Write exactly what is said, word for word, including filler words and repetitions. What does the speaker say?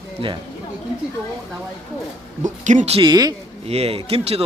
네. 여기 김치도 나와 있고 뭐, 김치. 예, 김치도.